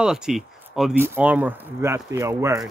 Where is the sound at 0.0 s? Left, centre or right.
Centre.